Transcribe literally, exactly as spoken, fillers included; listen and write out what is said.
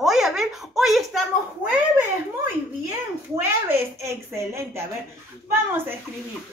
Hoy, a ver, hoy estamos jueves, muy bien, jueves, excelente. A ver, vamos a escribir.